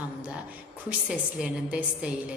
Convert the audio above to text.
Kuş seslerinin desteğiyle.